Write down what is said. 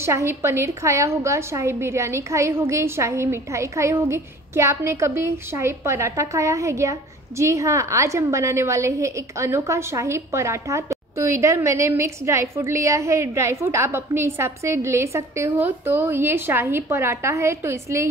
शाही पनीर खाया होगा, शाही बिरयानी खाई होगी, शाही मिठाई खाई होगी। क्या आपने कभी शाही पराठा खाया है क्या? जी हाँ, आज हम बनाने वाले हैं एक अनोखा शाही पराठा। तो इधर मैंने mix dry fruit लिया है। ड्राई फ्रूट आप अपने हिसाब से ले सकते हो। तो ये शाही पराठा है तो इसलिए।